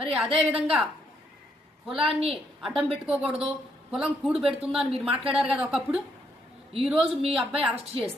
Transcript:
మరి అదేవిధంగా కులాన్ని అడ్డం పెట్టుకోకూడదు, కులం కూడు పెడుతుందా అని మీరు మాట్లాడారు కదా ఒకప్పుడు. ఈరోజు మీ అబ్బాయి అరెస్ట్ చేస్తే.